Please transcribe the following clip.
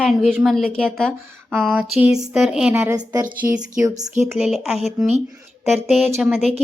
Sandwich म्हणलं की आता चीज तर येणारच, तर चीज क्यूब्स घेतलेले आहेत मी, तर ते याच्यामध्ये.